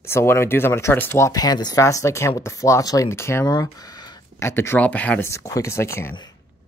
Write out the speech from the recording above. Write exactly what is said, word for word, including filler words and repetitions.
So what I'm gonna do is I'm gonna try to swap hands as fast as I can with the flashlight and the camera at the drop of a hat as quick as I can.